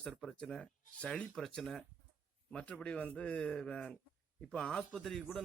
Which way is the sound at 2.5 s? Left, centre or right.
Centre.